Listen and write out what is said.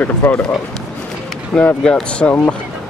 Took a photo of. Now I've got some